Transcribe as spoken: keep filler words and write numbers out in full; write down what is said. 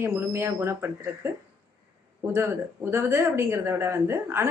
முழுமையாக குணப்படுத்துறதுக்கு உதவுது. உதவுது அப்படிங்கிறத விட வந்து அணு.